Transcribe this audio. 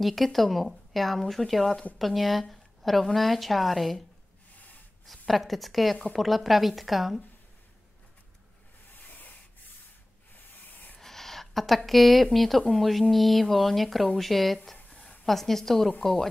Díky tomu já můžu dělat úplně rovné čáry, prakticky jako podle pravítka. A taky mě to umožní volně kroužit vlastně s tou rukou.